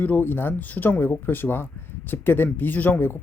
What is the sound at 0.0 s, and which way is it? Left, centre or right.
Speech, left.